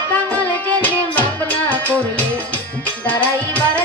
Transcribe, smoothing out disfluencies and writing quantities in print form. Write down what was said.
কাঙাল জেনে মাপ না করলে দাঁড়াইবার।